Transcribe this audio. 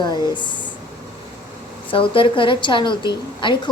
चव तर खरंच छान होती आणि खूप.